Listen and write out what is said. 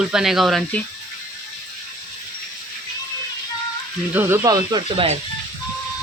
पण आहे गावरांची. धो धो पाऊस पडतो बाहेर.